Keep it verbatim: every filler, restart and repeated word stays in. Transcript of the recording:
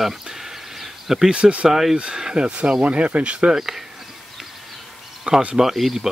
Uh, a piece this size, that's uh, one half inch thick, costs about eighty bucks.